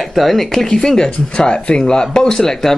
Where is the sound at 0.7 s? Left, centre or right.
Centre.